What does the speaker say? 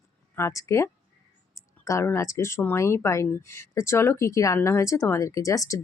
আজকে, কারণ আজকে সময়ই পাইনি। তো চলো কী কী রান্না হয়েছে তোমাদেরকে জাস্ট।